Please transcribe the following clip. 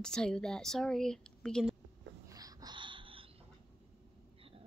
To tell you that. Sorry. Begin.